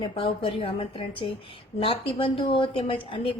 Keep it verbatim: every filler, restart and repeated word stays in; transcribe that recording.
ભાવભર્યું આમંત્રણ છે. જ્ઞાતિબંધુઓ તેમજ અનેક.